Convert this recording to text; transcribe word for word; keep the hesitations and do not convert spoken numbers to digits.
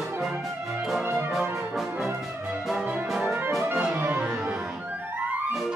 (no speech)